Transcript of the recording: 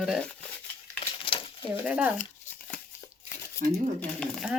500 എവിടെടാ? 500.